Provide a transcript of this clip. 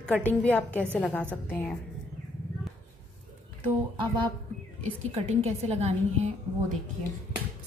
Cutting भी आप कैसे लगा सकते हैं। तो अब आप इसकी कटिंग कैसे लगानी है वो देखिए।